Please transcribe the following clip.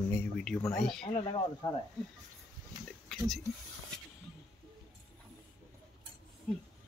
हमने ये वीडियो बनाई। देखें जी।